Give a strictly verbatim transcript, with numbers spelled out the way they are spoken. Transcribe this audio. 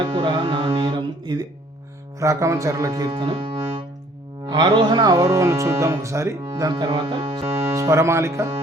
కురా నా నేరం. ఇది రాకమచర్ల కీర్తన. ఆరోహణ అవరోహణ చూద్దాం ఒకసారి. దాని తర్వాత స్వరమాలిక.